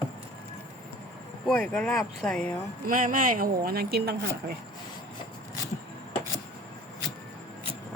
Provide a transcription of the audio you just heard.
กล้วยก็ลาบใส่เหรอ ไม่ ไม่ โอ้โห อันนั้นกินต่างหากเลย